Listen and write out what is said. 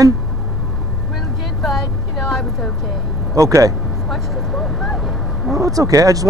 Really good, but you know, I was okay. Okay. Why don't you just walk by it? Well, it's okay. I just